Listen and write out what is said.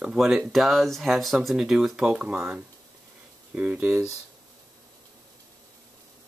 What it does have something to do with Pokemon. Here it is.